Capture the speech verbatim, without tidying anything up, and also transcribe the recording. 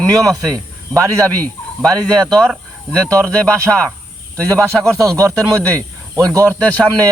নিয়ম আছে, বাড়ি যাবি, বাড়ি যেয়ে তোর যে তোর যে বাসা, তুই যে বাসা করছস গর্তের মধ্যে, ওই গর্তের সামনে।